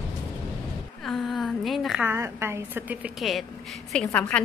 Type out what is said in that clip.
นี่นะคะใบ certificate สิ่งสำคัญ